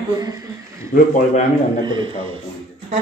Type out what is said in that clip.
এগুলো পরের বার আমি রান্না করে খাওয়াবো তোমাকে।